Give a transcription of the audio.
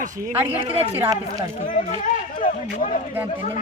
అడిగిడికి తెచ్చిర్రు office కాడికి. అంతే.